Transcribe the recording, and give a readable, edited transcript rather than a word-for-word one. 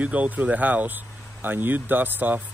You go through the house and you dust off.